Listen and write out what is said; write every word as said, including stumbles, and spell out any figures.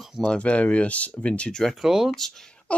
My various vintage records.